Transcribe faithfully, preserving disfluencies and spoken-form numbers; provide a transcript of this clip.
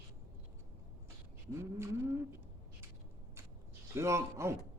อืม พี่น้อง เอ้า